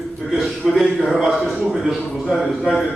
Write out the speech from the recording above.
Таке швиденьке громадське слухання, щоб ви знаєте.